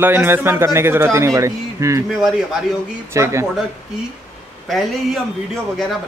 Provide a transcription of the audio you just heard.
मतलब इन्वेस्टमेंट करने की जरूरत ही नहीं पड़ी। जिम्मेवारी हमारी होगी। पर प्रोडक्ट की पहले ही हम वीडियो वगैरह।